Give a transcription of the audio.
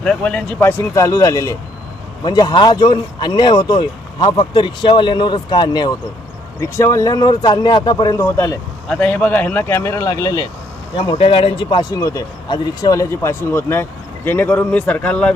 ट्रकवाल्यांची passing चालू झालेली आहे. म्हणजे हा जो अन्याय होतोय हा फक्त रिक्षावाल्यांवरच का अन्याय होतोय? रिक्षावाल्यांवरच अन्याय आतापर्यंत होत आले. आता हे बघा, ह्यांना कॅमेरा लागलेले आहेत, या मोठ्या गाड्यांची पासिंग होते, आज रिक्षावाल्याची पासिंग होत नाही. जेणेकरून मी सरकारला.